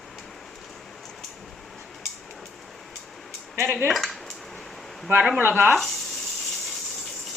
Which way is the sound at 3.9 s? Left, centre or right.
Centre.